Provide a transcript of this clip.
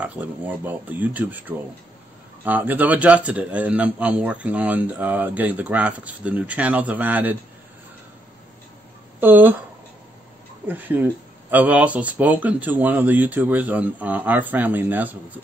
Talk a little bit more about the YouTube stroll, because I've adjusted it, and I'm working on getting the graphics for the new channels I've added. I've also spoken to one of the YouTubers on Our Family Nest.